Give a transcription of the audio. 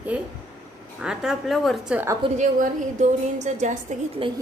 हे आता आपलं वरचं आपण जे वर हे 2 इंच जास्त घेतलं.